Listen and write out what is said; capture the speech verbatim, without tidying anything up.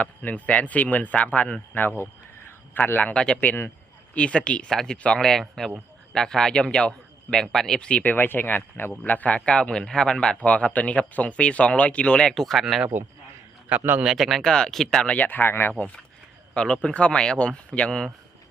หนึ่งแสนสี่หมื่นสามพันนะครับผม คันหลังก็จะเป็นอีสกิสามสิบสองแรงนะครับผมราคาย่อมเยาแบ่งปัน FC ไปไว้ใช้งานนะครับผมราคา เก้าหมื่นห้าพัน บาทพอครับตัวนี้ครับส่งฟรี สองร้อย กิโลแรกทุกคันนะครับผม ครับนอกเหนือจากนั้นก็คิดตามระยะทางนะครับผม ก็รถเพิ่งเข้าใหม่ครับผมยัง